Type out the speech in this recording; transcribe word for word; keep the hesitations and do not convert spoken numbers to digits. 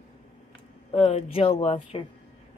Uh, Gel Blaster.